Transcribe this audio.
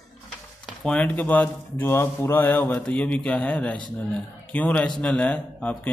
Point के बाद जवाब पूरा आया हुआ है तो ये भी क्या है, रैशनल है। क्यों रैशनल है, आप।